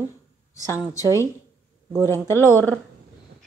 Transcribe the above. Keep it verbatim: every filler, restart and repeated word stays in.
Sang Joy goreng telur.